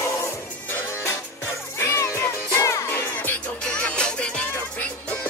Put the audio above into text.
이건 그냥 노래니까.